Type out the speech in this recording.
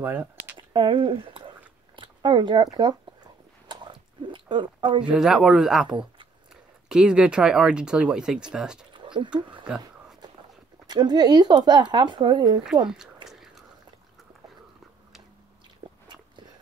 Why not? Orange actually. Orange. So that one was apple. Key's gonna try orange and tell you what he thinks first. Go. I'm sure you go first. Absolutely, this one.